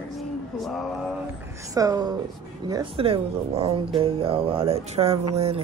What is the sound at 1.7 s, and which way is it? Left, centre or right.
Speech, centre.